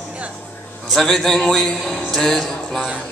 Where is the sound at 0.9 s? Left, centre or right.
Centre.